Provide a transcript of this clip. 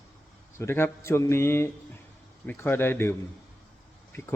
สวัสดีครับ ช่วงนี้ ไม่ค่อยได้ดื่ม พิโค